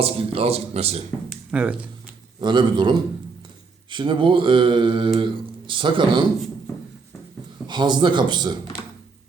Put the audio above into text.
Az gitmesi. Evet. Öyle bir durum. Şimdi bu Saka'nın hazne kapısı.